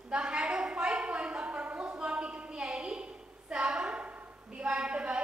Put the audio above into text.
The head of 5 coins uppermost, वो आपकी कितनी आएगी? 7 divided by.